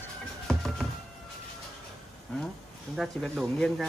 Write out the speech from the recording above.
Đó, chúng ta chỉ việc đổ nghiêng ra.